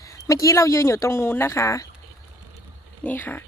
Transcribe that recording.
เมื่อกี้เรายืนอยู่ตรงนู้นนะคะ นี่ค่ะ